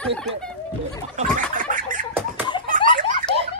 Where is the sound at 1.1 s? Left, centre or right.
Right.